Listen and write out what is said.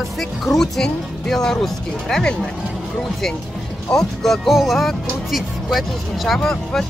Се Крутень белорусский, правильно? Крутень. От глагола крутить, което означава.